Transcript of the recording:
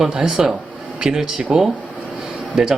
건 다 했어요. 빈을 치고 내장.